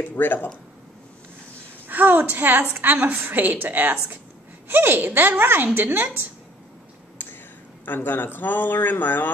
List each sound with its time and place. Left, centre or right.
0.1 s speech: left
1.9 s a woman's voice: right
7.8 s speech: left